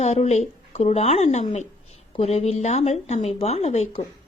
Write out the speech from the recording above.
அருளே குருடான நம்மை குறைவில்லாமல் நம்மை வாழ வைக்கும்.